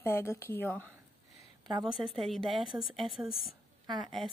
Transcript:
Pega aqui, ó, pra vocês terem ideia, essas